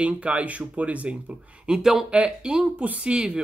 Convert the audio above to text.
Em Kaishu, por exemplo. Então é impossível.